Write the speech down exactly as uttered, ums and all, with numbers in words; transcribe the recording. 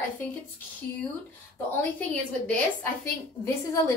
I think it's cute. The only thing is with this, I think this is a little